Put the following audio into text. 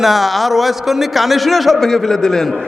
না, আর ওয়াজ করনি, কানে শুনে সব ভেঙে ফেলে দিলেন।